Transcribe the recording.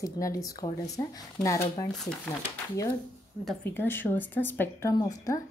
Signal is called as a narrowband signal. Here the figure shows the spectrum of the